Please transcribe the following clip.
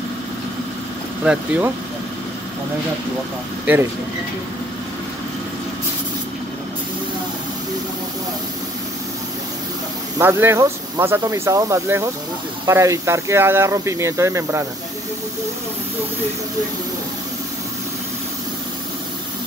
Reactivo. Pon el reactivo acá. R. Más lejos, más atomizado, más lejos, para evitar que haga rompimiento de membrana.